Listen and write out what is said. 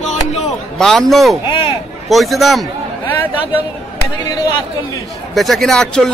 52। কইছে দাম? বেচা কিনা 48।